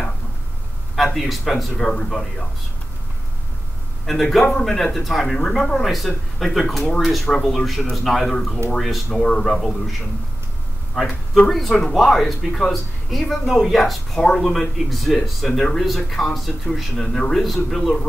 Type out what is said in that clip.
At the expense of everybody else. And the government at the time, and remember when I said, like, the Glorious Revolution is neither glorious nor a revolution? Right? The reason why is because even though, yes, Parliament exists and there is a constitution and there is a Bill of